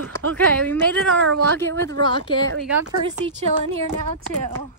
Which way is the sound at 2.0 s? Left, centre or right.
Centre.